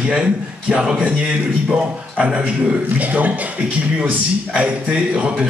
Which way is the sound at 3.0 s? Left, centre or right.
Right.